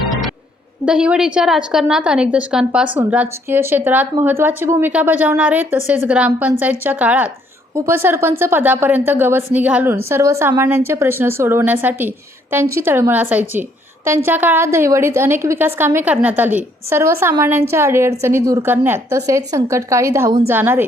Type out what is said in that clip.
दहिवडीच्या राजकारणात अनेक दशकांपासून राजकीय क्षेत्रात महत्त्वाची भूमिका बजावणारे तसेच ग्रामपंचायतच्या काळात उपसरपंच पदापर्यंत गवसणी घालून सर्वसामान्यांचे प्रश्न सोडवण्यासाठी त्यांची तळमळ असायची. त्यांच्या काळात दहिवडीत अनेक विकास कामे करण्यात आली. सर्वसामान्यांच्या अडीअडचणी दूर करण्यात तसेच संकटकाळी धावून जाणारे.